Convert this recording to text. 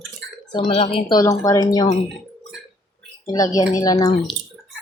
So malaking tulong pa rin yung nilagyan nila ng